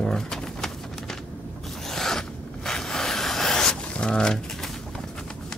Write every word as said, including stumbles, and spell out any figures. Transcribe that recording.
Four, five.